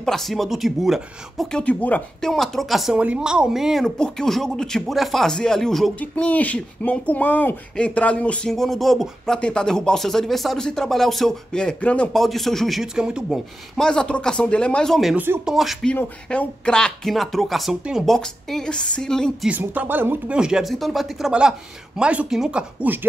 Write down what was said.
Pra cima do Tybura, porque o Tybura tem uma trocação ali mais ou menos, porque o jogo do Tybura é fazer ali o jogo de clinch, mão com mão, entrar ali no single ou no dobro para tentar derrubar os seus adversários e trabalhar o seu ground and pound e o seu jiu-jitsu, que é muito bom. Mas a trocação dele é mais ou menos, e o Tom Aspinall é um craque na trocação, tem um boxe excelentíssimo, trabalha muito bem os jabs, então ele vai ter que trabalhar mais do que nunca os jabs.